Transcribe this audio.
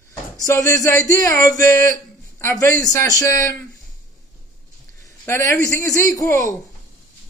So there's the idea of Avodas Hashem, that everything is equal.